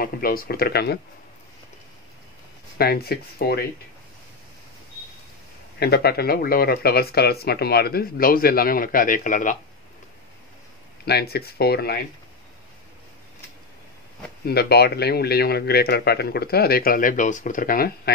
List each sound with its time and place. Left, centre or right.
0.0 s speech: left
2.8 s speech: left
5.8 s speech: left
11.1 s speech: left
14.4 s speech: left